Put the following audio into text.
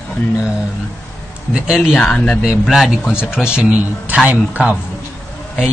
And the area under the blood concentration time curve.